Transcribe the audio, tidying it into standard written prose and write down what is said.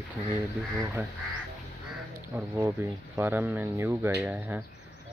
ये भी वो है और वो भी फार्म में न्यू गाय आए हैं।